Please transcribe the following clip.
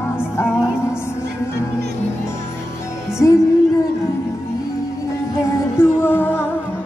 आने से जिंदगी है दुआ।